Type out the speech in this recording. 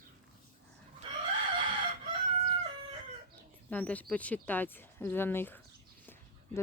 Надо ж почитати за них.